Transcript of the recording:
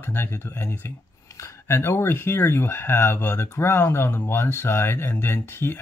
Connected to anything. And over here you have the ground on the one side and then